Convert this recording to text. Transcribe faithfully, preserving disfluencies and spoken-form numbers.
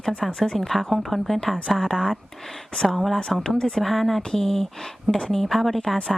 คำสั่งซื้อสินค้าคงทนพื้นฐานสหรัฐ สอง เวลา สองทุ่มสี่สิบห้า นาที มีดัชนีภาคบริการสห